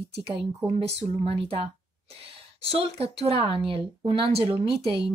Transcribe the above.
Incombe sull'umanità. Saul cattura Aniel, un angelo mite e